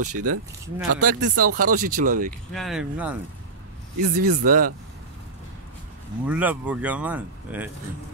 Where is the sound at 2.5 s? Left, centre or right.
Centre.